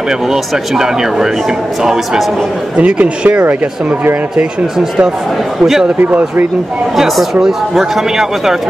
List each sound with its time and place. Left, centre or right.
0.3 s speech: centre
2.8 s speech: right
4.7 s speech: centre
7.4 s speech: centre